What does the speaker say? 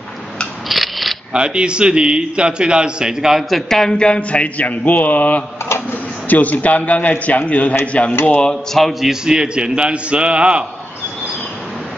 来，第四题，这最大是谁？这刚刚才讲过哦，就是刚刚在讲解的时候才讲过哦。超级事业简单12号。